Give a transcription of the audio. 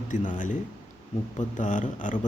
4 36.